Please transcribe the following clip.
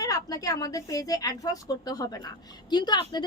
আপনাকে আমাদের পেজে অ্যাডভান্স করতে হবে না, কিন্তু আপনাদের।